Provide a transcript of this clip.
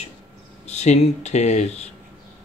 Synthase.